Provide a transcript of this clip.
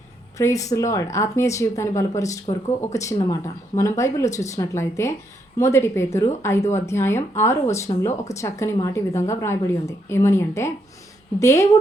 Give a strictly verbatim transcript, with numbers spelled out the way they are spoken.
Praise Lord. ఆత్మీయ జీవితాన్ని బలపరచుట కొరకు ఒక చిన్న మాట. మనం బైబిల్లో చూసినట్లయితే మొదటి పేతురు ఐదో అధ్యాయం ఆరో వచనంలో ఒక చక్కని మాట ఈ విధంగా వ్రాయబడి ఉంది. ఏమని అంటే, దేవుడు.